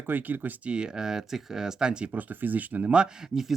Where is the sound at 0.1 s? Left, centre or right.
Right.